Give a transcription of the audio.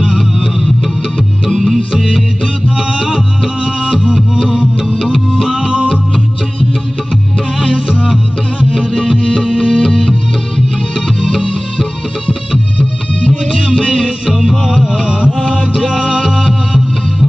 तुमसे जुदा हो, आओ कुछ ऐसा करें। मुझ में समा जा।